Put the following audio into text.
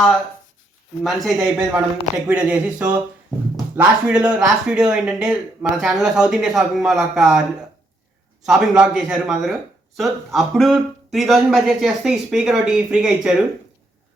Months అయితే అయిపోయింది మనం టెక్ వీడియో చేసి. So last video ఏంటంటే మన ఛానల్లో south India shopping mall ఒక షాపింగ్ బ్లాగ్ చేశారు మదరు. సో అప్పుడు 3000 బడ్జెట్ చేస్తే ఈ స్పీకర్ ఒకటి ఫ్రీగా ఇచ్చారు.